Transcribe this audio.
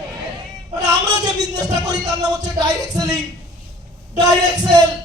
মানে আমরা যে বিজনেসটা করি তার নাম হচ্ছে direct selling, direct sell.